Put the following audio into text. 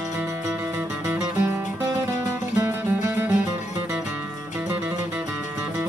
(no speech)